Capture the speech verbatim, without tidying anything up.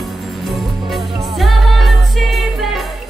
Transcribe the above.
Sä vaihdat siivet.